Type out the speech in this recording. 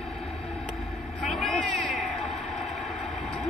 空振り。